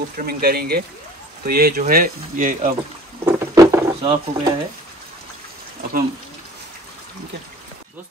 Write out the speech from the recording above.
Trimming करेंगे। तो ये जो है ये अब साफ़ हो गया है। अब हम ठीक है।